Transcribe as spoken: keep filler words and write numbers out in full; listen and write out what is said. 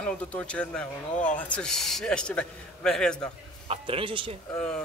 Do toho černého, no, ale což je ještě ve, ve hvězdách. A trénuješ ještě? Uh,